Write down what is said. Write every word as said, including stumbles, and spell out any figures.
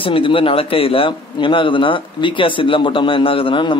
இது மாதிரி நடக்கையில் என்ன ஆகுதுன்னா, வீக் ஆசிட்லாம் போட்டோம்னா என்ன ஆகுதுன்னா நம்ம.